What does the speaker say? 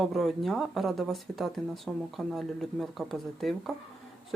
Доброго дня! Рада вас вітати на своєму каналі Людмилка Позитивка.